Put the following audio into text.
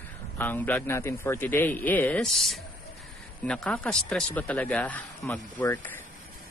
Ang vlog natin for today is, nakaka-stress ba talaga mag-work?